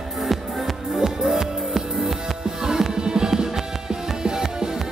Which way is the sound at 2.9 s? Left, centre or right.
Right.